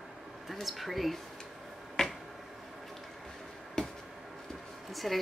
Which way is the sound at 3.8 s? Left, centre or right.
Centre.